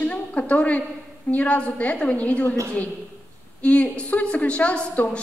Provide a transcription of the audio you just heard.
Который ни разу до этого не видел людей. И суть заключалась в том,